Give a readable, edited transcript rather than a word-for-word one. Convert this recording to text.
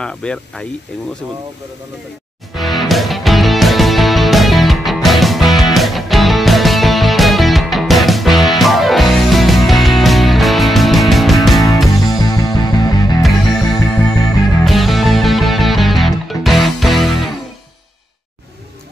A ver ahí en unos segundos.